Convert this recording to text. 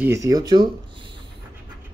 18.